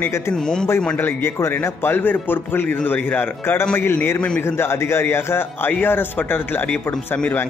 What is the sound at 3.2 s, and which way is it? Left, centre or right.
Speech, left.